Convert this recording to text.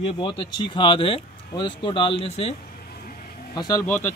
ये बहुत अच्छी खाद है और इसको डालने से फसल बहुत।